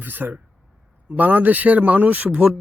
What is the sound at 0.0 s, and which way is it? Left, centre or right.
Speech, right.